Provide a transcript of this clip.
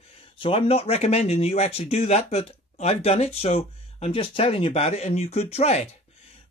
So I'm not recommending that you actually do that, but I've done it, so I'm just telling you about it, and you could try it.